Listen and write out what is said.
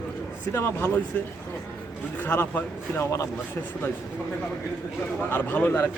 Cinema ভালো হয়েছে, যদি খারাপ হয় সিনেমা বানাবো না, শেষ হয়েছে। আর ভালো হলে আরেকটা।